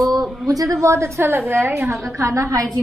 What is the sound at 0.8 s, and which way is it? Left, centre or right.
A woman's voice, right.